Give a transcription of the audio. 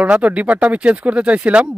না। তো ডিপারটা আমি চেঞ্জ করতে চাইছিলাম।